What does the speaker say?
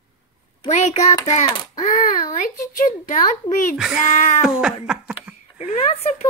Wake up, Al. Oh, why did you knock me down? You're not supposed.